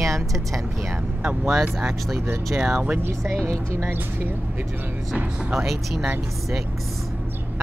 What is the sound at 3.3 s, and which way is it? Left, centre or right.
Speech, right.